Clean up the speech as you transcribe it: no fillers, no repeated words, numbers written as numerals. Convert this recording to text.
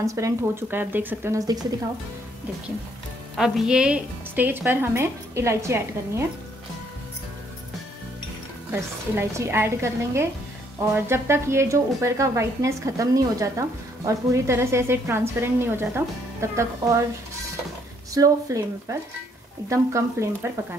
Transparent हो चुका है, आप देख सकते हो, नज़दीक से दिखाओ, देखिए। अब ये स्टेज पर हमें इलायची ऐड करनी है। बस इलायची ऐड कर लेंगे और जब तक ये जो ऊपर का वाइटनेस ख़त्म नहीं हो जाता और पूरी तरह से ऐसे ट्रांसपेरेंट नहीं हो जाता, तब तक और स्लो फ्लेम पर, एकदम कम फ्लेम पर पकाना।